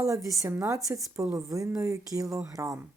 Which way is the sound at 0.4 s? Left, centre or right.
Right.